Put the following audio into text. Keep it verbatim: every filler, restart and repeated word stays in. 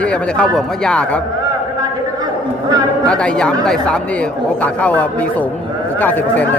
ที่มันจะเข้าบ่วงก็ยากครับ ถ้าได้ย้ำได้ซ้ำนี่โอกาสเข้ามีสูงถึง เก้าสิบเปอร์เซ็นต์เลย.